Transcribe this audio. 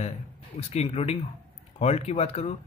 उसकी including halt की बात करूँ।